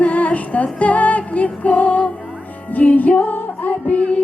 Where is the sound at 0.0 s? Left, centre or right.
Left.